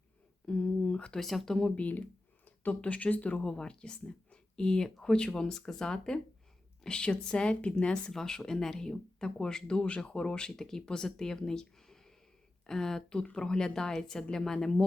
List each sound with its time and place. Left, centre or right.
0.4 s a sound: centre
1.2 s speech: centre
1.5 s speech: centre
1.7 s speech: left
3.4 s speech: centre
8.1 s speech: centre